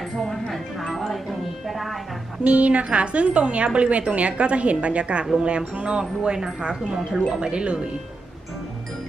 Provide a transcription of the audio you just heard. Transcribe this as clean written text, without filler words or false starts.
ชงอาหารเช้าอะไรตรงนี้ก็ได้นะคะ นี่นะคะ ซึ่งตรงเนี้ยบริเวณตรงเนี้ยก็จะเห็นบรรยากาศโรงแรมข้างนอกด้วยนะคะ คือมองทะลุออกไปได้เลย